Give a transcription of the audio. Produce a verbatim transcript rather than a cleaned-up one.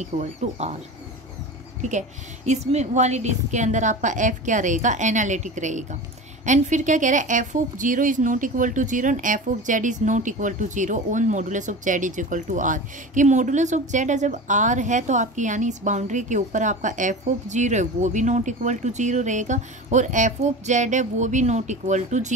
Equal to R. ठीक है, इसमें वाली डिस्क के अंदर आपका एफ क्या रहेगा, एनालिटिक रहेगा। एंड फिर क्या कह रहा है, f of zero is not equal to zero and f of z is not equal to zero on modulus of z is equal to r. कि modulus of Z जब आर है तो आपकी यानी इस बाउंड्री के ऊपर आपका F of zero है वो भी not equal to zero रहेगा और F of Z है वो भी not equal to zero.